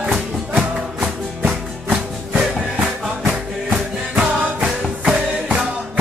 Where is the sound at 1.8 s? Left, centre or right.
Right.